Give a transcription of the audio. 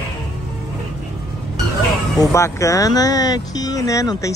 O bacana é que, né, não tem